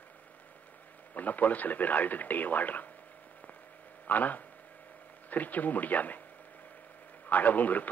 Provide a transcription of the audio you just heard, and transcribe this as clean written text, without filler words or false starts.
உன்னை போல சில பேர் அழுதுகிட்டே வாழ்றான். ஆனா சிரிக்கவும் முடியாம அழவும் விருப்பம்.